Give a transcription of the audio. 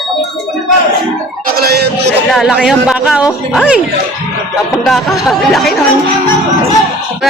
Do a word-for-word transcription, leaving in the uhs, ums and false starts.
Lalaki ang baka, oh. Ay! Kapag laki nun.